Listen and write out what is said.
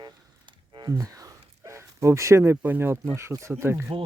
Вообще непонятно, що це таке.